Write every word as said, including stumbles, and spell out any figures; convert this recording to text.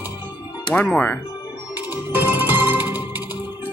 One more.